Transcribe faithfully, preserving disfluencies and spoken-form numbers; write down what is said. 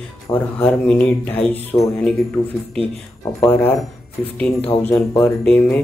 और हर मिनट ढाई सौ यानी कि टू फिफ्टी और per hour fifteen thousand per day में।